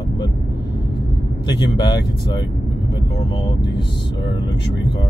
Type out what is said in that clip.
But thinking back, it's like a bit normal. These are luxury cars.